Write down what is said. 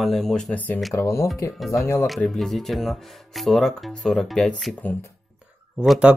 Мощности микроволновки заняло приблизительно 40-45 секунд. Вот так.